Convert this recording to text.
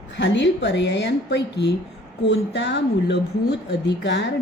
खालील पर्यायांपैकी कोणता मूलभूत अधिकार?